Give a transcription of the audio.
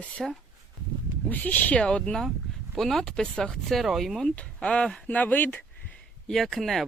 Ось іще одна. По надписах це Раймонд, а на вид як небо.